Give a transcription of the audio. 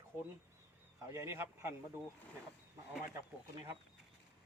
คน ขาวใหญ่นี่ครับท่านมาดูนะครับมาเอามาจากปลวกตัวนี้ครับ